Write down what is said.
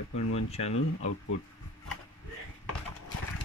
5.1 channel output.